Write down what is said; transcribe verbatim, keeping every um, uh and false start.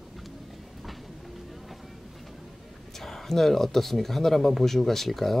자, 하늘 어떻습니까? 하늘 한번 보시고 가실까요?